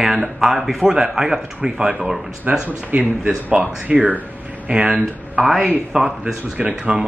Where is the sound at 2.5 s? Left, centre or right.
Right.